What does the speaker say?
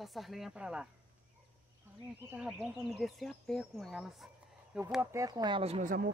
Essas lenhas pra lá. A lenha aqui tava bom pra me descer a pé com elas. Eu vou a pé com elas, meus amores.